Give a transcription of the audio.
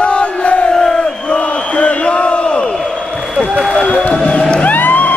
Long live rock and roll!